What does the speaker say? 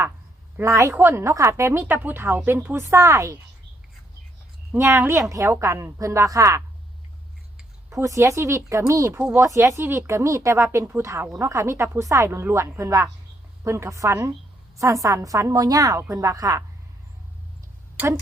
หลายคนเนาะค่ะ แต่มีแต่ผู้เฒ่าเป็นผู้ชายย่างเรียงแถวกัน เพิ่นว่าค่ะ ผู้เสียชีวิตก็มี ผู้บ่เสียชีวิตก็มี แต่ว่าเป็นผู้เฒ่าเนาะค่ะ มีแต่ผู้ชายล้วนๆ เพิ่นว่า เพิ่นก็ฝันสั้นๆ ฝันบ่ยาว เพิ่นว่าค่ะ เพิ่น